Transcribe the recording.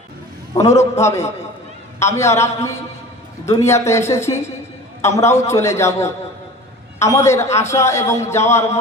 অনুরূপভাবে আমি আর আপনি দুনিয়াতে এসেছি, আমরাও চলে যাব। আমাদের আসা এবং যাওয়ার।